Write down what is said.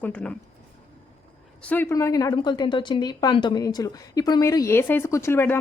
So ఇప్పుడు మనకి నడుము కొలత ఎంత వచ్చింది? 19 ఇంచులు. ఇప్పుడు మీరు ఏ సైజు కుచ్చులు పెడదాం?